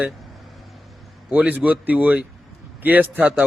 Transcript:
Police ગોતતી હોય, case થતા.